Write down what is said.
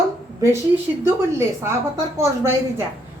বেশি সিদ্ধ করলে চা পাতার কষ বাইরে যায়।